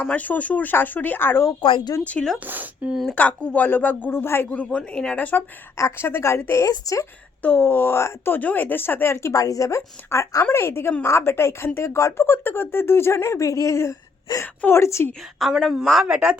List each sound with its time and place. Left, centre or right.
0.0 s speech: left
2.0 s speech: centre
2.4 s speech: right
2.9 s speech: centre
3.2 s speech: centre; by 4.4 s left
4.4 s speech: centre
5.7 s speech: left
6.7 s speech: left
7.4 s speech: left
9.3 s speech: left
15.4 s a woman's voice: centre